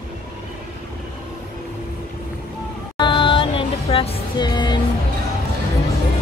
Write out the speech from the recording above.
And the Preston.